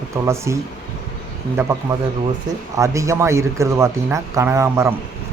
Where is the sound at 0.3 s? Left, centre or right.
Centre.